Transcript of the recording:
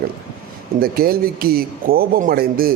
இந்த கேள்விக்கு கோபமடைந்து